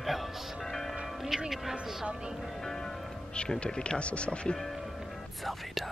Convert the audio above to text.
Bells. The church bells. Just gonna take a castle selfie. Selfie time.